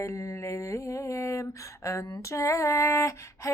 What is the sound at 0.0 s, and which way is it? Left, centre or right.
A woman's voice, left.